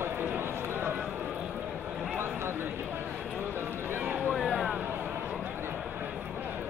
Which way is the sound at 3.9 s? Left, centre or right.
Right.